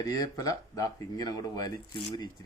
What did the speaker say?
കരിയേപ്പില ദാ ഇങ്ങനെ അങ്ങോട്ട് വലിച്ചൂരി ഇച്ചിരി.